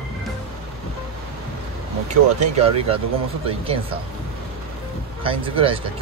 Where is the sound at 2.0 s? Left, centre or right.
Centre.